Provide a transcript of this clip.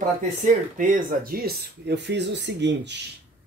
Para ter certeza disso, eu fiz o seguinte.